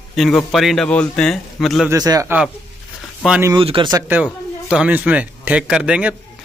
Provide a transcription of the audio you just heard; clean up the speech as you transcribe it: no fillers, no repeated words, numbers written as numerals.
इनको परिंडा बोलते हैं, मतलब जैसे आप पानी में यूज कर सकते हो, तो हम इसमें ठेक कर देंगे।